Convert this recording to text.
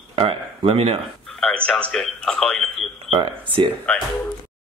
All right, let me know. All right, sounds good. I'll call you in a few. All right, see ya. Bye.